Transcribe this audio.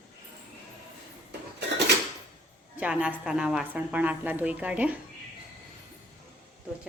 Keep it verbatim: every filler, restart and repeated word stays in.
ચા નાસ્તાના વાસણ પણ આટલા ધોઈ કાઢ્યા. તો.